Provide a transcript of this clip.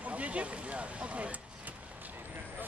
Oh, did you? Yeah. Okay.